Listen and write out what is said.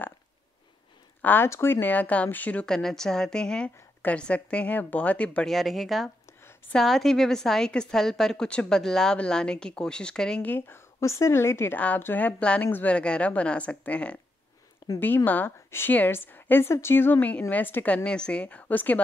आज कोई नया काम शुरू करना चाहते हैं, कर सकते हैं, बहुत ही बढ़िया रहेगा। साथ ही व्यवसायिक स्थल पर कुछ बदलाव लाने की कोशिश करेंगे, उससे रिलेटेड आप जो है प्लानिंग्स वगैरह बना सकते हैं। बीमा, शेयर्स, इन सब चीज़ों में इन्वेस्ट करने से उसके